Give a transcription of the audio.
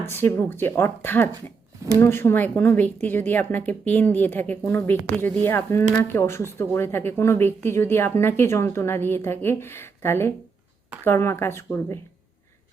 সে ভুগছে। অর্থাৎ কোনো সময় কোনো ব্যক্তি যদি আপনাকে পেন দিয়ে থাকে, কোনো ব্যক্তি যদি আপনাকে অসুস্থ করে থাকে, কোনো ব্যক্তি যদি আপনাকে যন্ত্রণা দিয়ে থাকে, তাহলে কর্মা কাজ করবে।